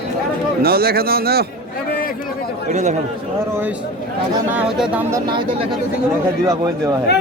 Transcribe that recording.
নাও, লেখা নাও, নাও, এটা লেখা। আর ওই টাকা না হইতে, দাম দর না হইতে লেখা দিছি। লেখা দিবা কই দেওয়া হয়।